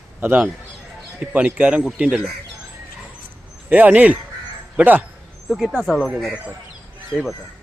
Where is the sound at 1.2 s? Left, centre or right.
Centre.